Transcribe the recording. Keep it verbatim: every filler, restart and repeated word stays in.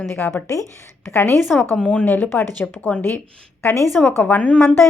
కాబట్టి కనీసం ఒక మూడు నెలల పాటు చెప్పుకోండి. కనీసం ఒక వన్ మంత్.